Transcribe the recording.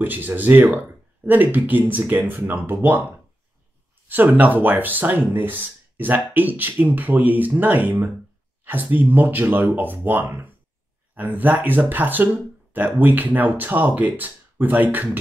which is a 0. And then it begins again for number 1. So another way of saying this is that each employee's name has the modulo of 1. And that is a pattern that we can now target with a conditional.